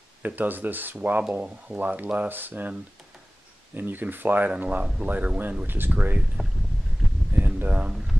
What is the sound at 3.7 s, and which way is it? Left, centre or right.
Speech, right.